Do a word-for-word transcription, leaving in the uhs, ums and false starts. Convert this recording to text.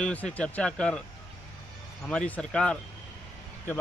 से चर्चा कर हमारी सरकार। के।